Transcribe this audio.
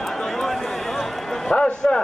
Tashla.